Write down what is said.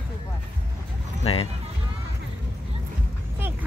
ไหน